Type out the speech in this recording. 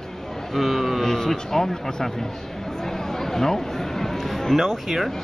Switch on or something? No? No here.